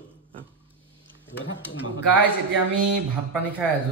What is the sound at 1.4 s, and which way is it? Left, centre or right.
Speech, left.